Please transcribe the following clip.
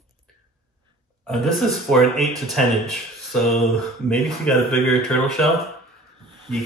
This is for an 8 to 10 inch, so maybe if you got a bigger turtle shell, you